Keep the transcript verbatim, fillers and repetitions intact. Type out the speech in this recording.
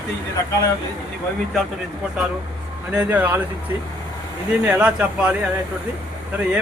ఇన్ని రకాల ఇన్ని వైవిధ్యాలతో ఎందుకుంటారు అనేది ఆలోచించి దీన్ని ఎలా చెప్పాలి అనేటువంటిది సరే ఏ.